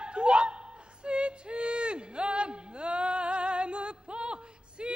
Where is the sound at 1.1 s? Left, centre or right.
Right.